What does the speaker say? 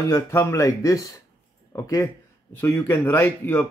On your thumb like this, okay? So you can write your